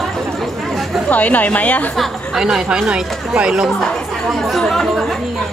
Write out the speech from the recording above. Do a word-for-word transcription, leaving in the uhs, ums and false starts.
ถอยหน่อยไหมอะ ถอยหน่อยถอยหน่อยปล่อยลม